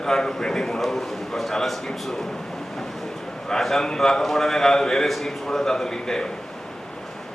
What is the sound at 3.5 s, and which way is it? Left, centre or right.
A man's voice, centre.